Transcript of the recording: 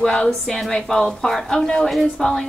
Well, the stand might fall apart. Oh no, it is falling